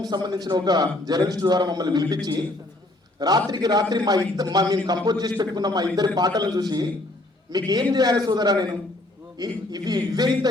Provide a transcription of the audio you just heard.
సంబంధించిన ఒక జర్నలిస్ట్ ద్వారా మమ్మల్ని పిలిపించి రాత్రికి రాత్రి మేము కంపోజ్ చేసి పెట్టుకున్న మా ఇద్దరి పాటలను చూసి, మీకు ఏం చేయాలి సోదరా, నేను ఇవే ఇంత.